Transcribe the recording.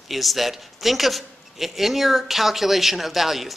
is that think of, in your calculation of value,